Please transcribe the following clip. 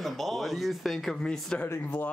What do you think of me starting vlogging?